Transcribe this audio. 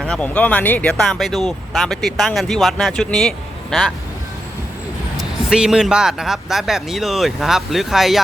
นะครับผมก็ประมาณนี้เดี๋ยวตามไปดูตามไปติดตั้งกันที่วัดนะชุดนี้นะ40,000 บาทนะครับ ได้แบบนี้เลยนะครับ หรือใครอยาก